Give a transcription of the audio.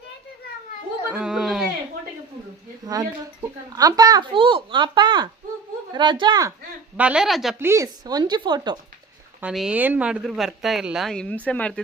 ಅಪ್ಪ ಫೂ ಅಪ್ಪ ರಜಾ ಬಲೆ ರಜಾ ಪ್ಲೀಸ್ ಒಂಜಿ ಫೋಟೋ. ಅವನೇನು ಮಾಡಿದ್ರು ಬರ್ತಾ ಇಲ್ಲ, ಹಿಂಸೆ ಮಾಡ್ತಿದ್ದ.